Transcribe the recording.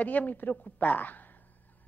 A me preocupar.